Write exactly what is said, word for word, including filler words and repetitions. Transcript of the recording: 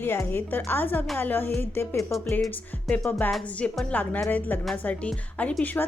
आहे. तर आज आम्ही आलो आहे इथे paper plates, paper bags जे पण लागणार आहेत लग्नासाठी आणि पिशव्या.